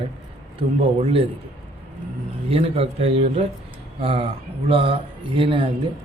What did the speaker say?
ತುಂಬ ಒಳ್ಳೆಯದು. ಏನಕ್ಕೆ ಹಾಕ್ತಾಯಿದ್ದೀವಿ ಅಂದರೆ, ಹುಳ ಏನೇ ಆಗಲಿ.